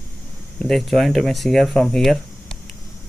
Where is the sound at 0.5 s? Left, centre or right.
Centre.